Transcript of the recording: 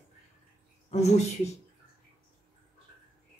On vous suit.